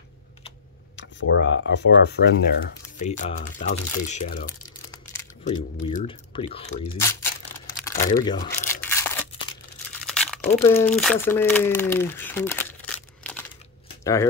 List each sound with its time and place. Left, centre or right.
0.9 s speech: left
3.0 s speech: left
8.2 s speech: centre
8.6 s scissors: centre
10.0 s crumpling: centre
10.5 s speech: centre